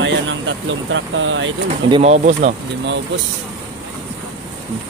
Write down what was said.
Kaya ng tatlong truck, idol. No? Hindi maubos, no? Hindi maubos.